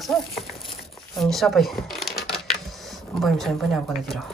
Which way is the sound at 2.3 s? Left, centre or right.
Centre.